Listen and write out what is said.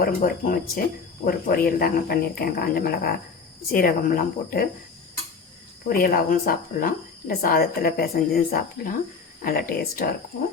பருப்பும் வச்சு ஒரு பொரியல் தாங்க பண்ணியிருக்கேன். காஞ்ச மிளகாய் சீரகம்லாம் போட்டு பொரியலாகவும் சாப்பிட்லாம், இல்லை சாதத்தில் பிசைஞ்சும் சாப்பிட்லாம். நல்லா டேஸ்ட்டாக இருக்கும்.